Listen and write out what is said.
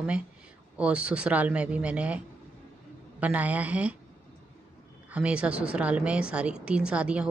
में और ससुराल में भी मैंने बनाया है। हमेशा ससुराल में सारी 3 शादियाँ।